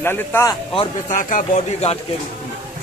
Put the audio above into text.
ललिता और विशाखा बॉडीगार्ड के रूप में।